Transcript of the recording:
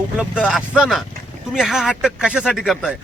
उपलब्ध असताना तुम्ही हा हट्ट कशासाठी करताय?